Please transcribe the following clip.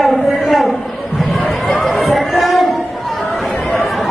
Settle down. Settle down.